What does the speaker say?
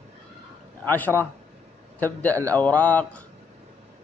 10 تبدأ الأوراق.